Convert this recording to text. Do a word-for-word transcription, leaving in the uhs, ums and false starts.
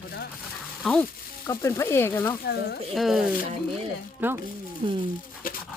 เอ้าก็เป็นพระเอกอะเนาะ เออ เนาะอืม